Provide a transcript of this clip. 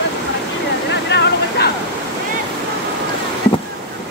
Mira, mira, mira.